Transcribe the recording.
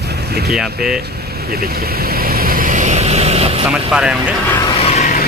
देखिए यहाँ पे, ये देखिए, आप समझ पा रहे होंगे।